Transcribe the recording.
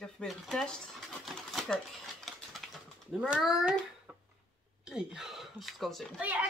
Ik heb vanmiddag getest. Kijk. Nummer 3. Als je het kan zien. Oh ja.